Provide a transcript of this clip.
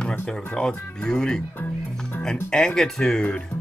Right there with all its beauty and attitude.